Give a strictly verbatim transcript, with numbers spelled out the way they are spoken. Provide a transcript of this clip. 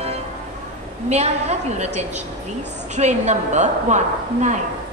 May I have your attention, please? Train number one nine.